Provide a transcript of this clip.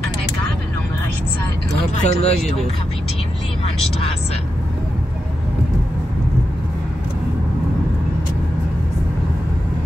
An der Gabelung rechts halten und Aha, bir tane daha geliyor. Kapitän Lehmannstraße.